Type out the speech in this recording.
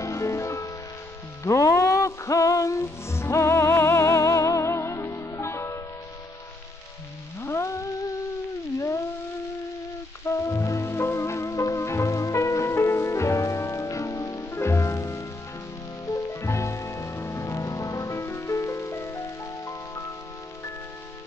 до конца. Навека.